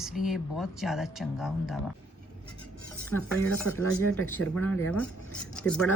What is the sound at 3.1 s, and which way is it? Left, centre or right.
Speech, centre.